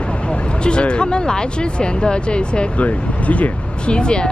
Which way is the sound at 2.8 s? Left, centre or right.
Left.